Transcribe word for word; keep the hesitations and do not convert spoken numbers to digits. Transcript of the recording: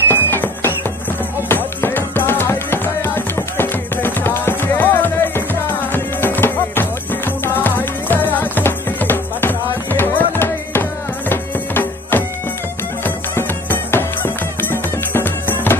फौजी मुंडा आई गया छुट्टी बेचारिये लेई जानी। फौजी मुंडा आई गया छुट्टी बेचारिये लेई जानी।